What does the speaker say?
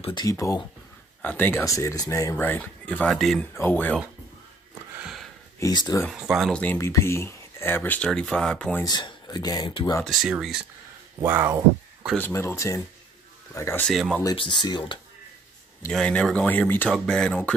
Petipo, I think I said his name right. If I didn't, oh well. He's the finals MVP, averaged 35 points a game throughout the series. Wow. Khris Middleton, like I said, my lips are sealed. You ain't never gonna hear me talk bad on Khris.